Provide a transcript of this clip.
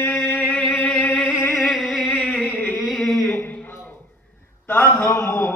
تا ہمو۔